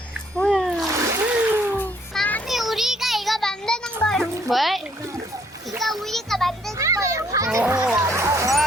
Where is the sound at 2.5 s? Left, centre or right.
Centre.